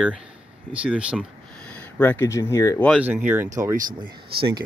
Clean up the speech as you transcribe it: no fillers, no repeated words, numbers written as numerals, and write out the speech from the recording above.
You see there's some wreckage in here. It was in here until recently, sinking.